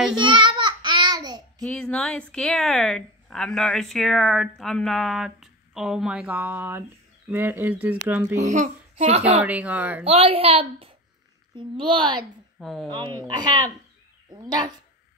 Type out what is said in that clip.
He's not scared. I'm not scared. I'm not. Oh my god. Where is this grumpy security guard? I have blood. Oh. I have that.